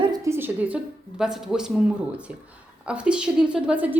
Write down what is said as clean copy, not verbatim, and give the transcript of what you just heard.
В 1928 році. А в 1929